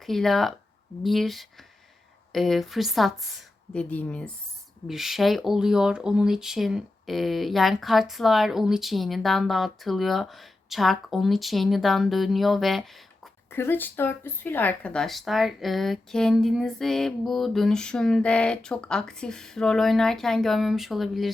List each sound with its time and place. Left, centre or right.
0.0 s speech: centre